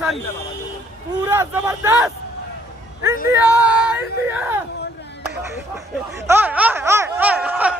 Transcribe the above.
पूरा जबरदस्त। India India.